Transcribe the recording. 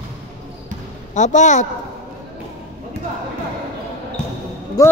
Apat. Go.